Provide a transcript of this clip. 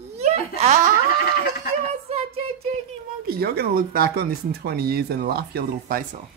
Yeah. Ah, you are such a cheeky monkey. You're going to look back on this in 20 years and laugh your little face off.